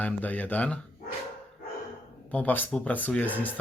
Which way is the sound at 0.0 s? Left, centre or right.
Left.